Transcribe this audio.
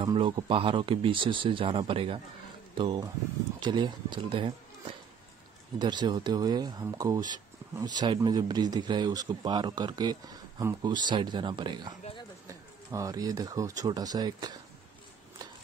हम लोगों को पहाड़ों के बीच से जाना पड़ेगा। तो चलिए चलते हैं। इधर से होते हुए हमको उस साइड में जो ब्रिज दिख रहा है उसको पार करके हमको उस साइड जाना पड़ेगा। और ये देखो छोटा सा एक।